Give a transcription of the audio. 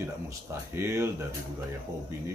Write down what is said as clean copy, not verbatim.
Tidak mustahil dari budaya hobi ini.